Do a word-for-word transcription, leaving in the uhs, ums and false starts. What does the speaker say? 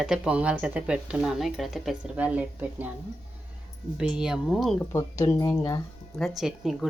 అయితే పొంగల్కి అయితే పెడుతున్నాను. ఇక్కడైతే పెసరబ్యాళ్ళు లేపి పెట్టినాను, బియ్యము ఇంకా పొద్దున్నే ఇంకా ఇంకా చట్నీ కూడా.